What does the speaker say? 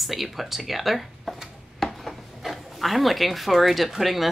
That you put together. I'm looking forward to putting this